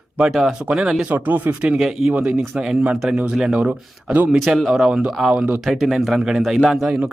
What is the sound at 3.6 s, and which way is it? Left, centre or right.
Speech, right.